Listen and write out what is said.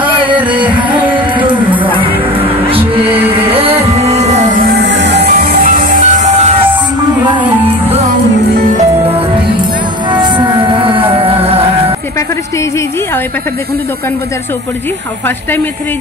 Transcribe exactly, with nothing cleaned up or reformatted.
ସେ ପାଖରେ ଷ୍ଟେଜ୍ ହେଇଛି ଆଉ ଏ ପାଖରେ ଦେଖନ୍ତୁ ଦୋକାନ ବଜାର ସବୁ ପଡ଼ିଛି। ଆଉ ଫାର୍ଷ୍ଟ ଟାଇମ୍ ଏଥିରେ।